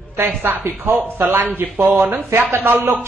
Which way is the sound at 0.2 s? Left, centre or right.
Right.